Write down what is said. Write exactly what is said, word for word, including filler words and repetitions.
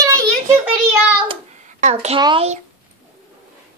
A YouTube video. Okay.